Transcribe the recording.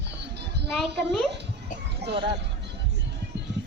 May I come in? जोरात.